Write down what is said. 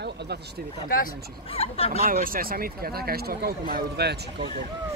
A 24 tam tých menších. A majú ešte aj samitky a také, ešte koľko majú, dve či koľko.